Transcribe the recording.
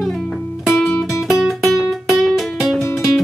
(no speech)